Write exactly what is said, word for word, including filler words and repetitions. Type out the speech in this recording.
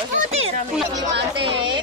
Una.